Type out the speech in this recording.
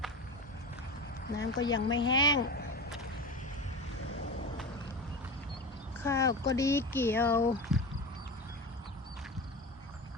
น้ำก็ยังไม่แห้ง ข้าวก็ดีเกี่ยว